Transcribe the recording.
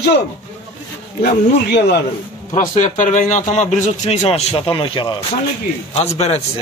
So'm. Ya Nokia'larım. Prosto yapar ben atama 130 ming so'm tushdi ata Nokia'lar. Qaniki? Hozir beradi sizga.